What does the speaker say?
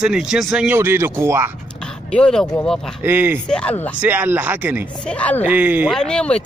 Sani kin san yau dai da kowa. Yau da gobe fa. Eh. Sai Allah. Sai Allah, haka ne. Sai Allah. Eh. Wane?